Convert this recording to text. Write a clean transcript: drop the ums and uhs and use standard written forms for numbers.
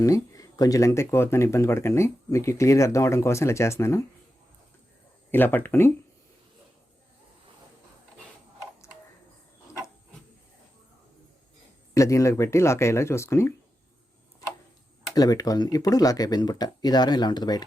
కొంచెం లెంగ్త్ ఎక్కువ అవుతుందని ఇబ్బంది పడకండి, మీకు క్లియర్గా అర్థం అవడం కోసం ఇలా చేస్తున్నాను. ఇలా పట్టుకుని ఇలా దీనిలోకి పెట్టి లాక్ అయ్యేలా చూసుకుని ఇలా పెట్టుకోవాలి. ఇప్పుడు లాక్ అయిపోయింది బుట్ట. ఈ దారం ఇలా ఉంటుంది బయట.